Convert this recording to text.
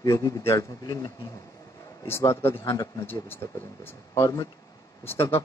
उपयोगी विद्यार्थियों के लिए नहीं होती। इस बात का ध्यान रखना चाहिए पुस्तक का चयन करते समय। फॉर्मेट, पुस्तक का।